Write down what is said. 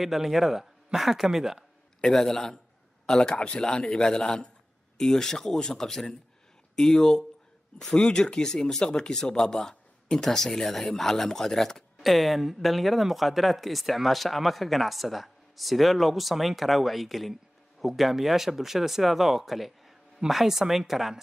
Dhalinyarada maxaa ka mid a? Cibaado la-aan, Alla ka cabsi la-aan, cibaado la-aan iyo shaqo uusan qabsanin iyo future-kiisa iyo mustaqbalkiisa oo baabaa. Intaasay leedahay, maxaa la muqaadaraadka. Dhalinyarada muqaadaraadka isticmaasha ama ka ganacsada sidee loogu samayn karaa wacyigelin? Hogaamiyaasha bulshada sidaada oo kale maxay samayn karaan?